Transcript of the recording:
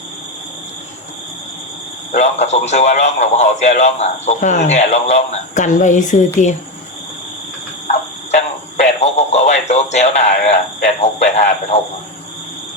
ร่องกับสมซื้อว่าร่องเราบ่เขาเสียร่องอ่ะสมซื้อแท้ร่องร่องน่ะ กันไว้ซื้อติ ครับจัง86ผมก็เอาไว้ตัวแถวหน้าเลยอ่ะ86 85 86